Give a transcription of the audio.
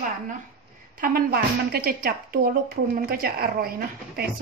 หวานเนาะ ถ้ามันหวานมันก็จะจับตัวลูกพรุนมันก็จะอร่อยเนาะแต่